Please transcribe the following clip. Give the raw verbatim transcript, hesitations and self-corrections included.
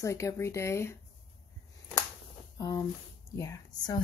Like every day. Um, yeah, so.